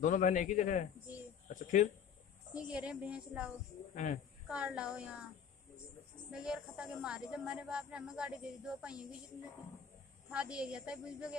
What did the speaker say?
दोनों बहन एक ही जगह है? जी। अच्छा, फिर? ये कह रहे हैं भैंस लाओ, कार लाओ यहाँ, बगैर खता के मारे। जब हमारे बाप ने हमें गाड़ी दे दी, दो पहिए की जितने था दिया गया था बगैर।